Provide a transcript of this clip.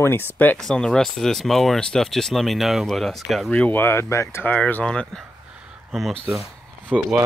Any specs on the rest of this mower and stuff, just let me know. But it's got real wide back tires on it, almost a foot wide.